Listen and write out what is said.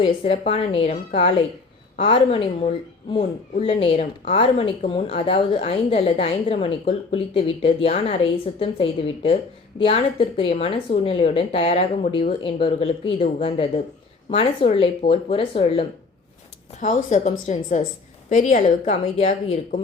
சிறப்பான நேரம் காலை 6 மணி முன் உள்ள நேரம். 6 மணிக்கு முன், அதாவது 5 அல்லது 5:30 மணிக்குள் குளித்துவிட்டு தியான அறையை சுத்தம் செய்துவிட்டு தியானத்திற்குரிய மன சூழ்நிலையுடன் தயாராக முடிவு என்பவர்களுக்கு இது உகந்தது. மனச்சூழலைப் போல் புறச்சூழலும் ஹவுஸ் சர்க்கம்ஸ்டன்சஸ் பெரிய அளவுக்கு அமைதியாக இருக்கும்.